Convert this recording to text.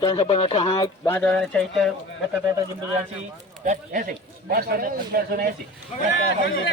300 8 60 5 6 72 73 80 80 1200 1180.